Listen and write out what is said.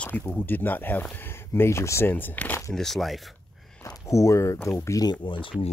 People who did not have major sins in this life, who were the obedient ones, who